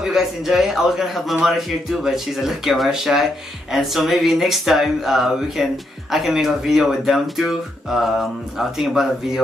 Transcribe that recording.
You guys enjoy. I was gonna have my mother here too, but she's a little camera shy, and so maybe next time I can make a video with them too. I'll think about a video.